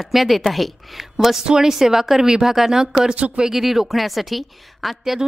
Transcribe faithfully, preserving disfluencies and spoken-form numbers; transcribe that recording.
बातम्या देत आहे. वस्तू आणि सेवा कर विभागानं कर चुकवेगिरी रोखण्यासाठी अत्याधुनिक.